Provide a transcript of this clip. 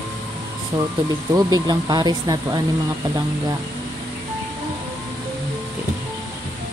So tubig-tubig lang pares na to ani, mga palangga. Okay.